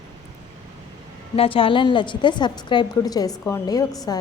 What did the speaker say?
నా ఛానల్ నచ్చితే సబ్స్క్రైబ్ కూడా చేసుకోండి ఒకసారి.